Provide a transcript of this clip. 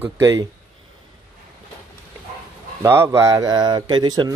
Cực kỳ. Đó, và cây thủy sinh.